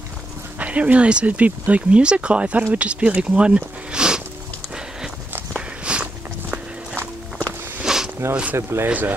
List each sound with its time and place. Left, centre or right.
0.6 s speech: right
5.9 s walk: centre
7.0 s walk: left
7.8 s a sound: centre
8.5 s speech: right
8.8 s speech: right